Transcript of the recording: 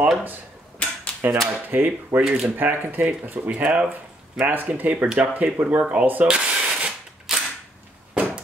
Plugs and our tape. We're using packing tape, that's what we have. Masking tape or duct tape would work also.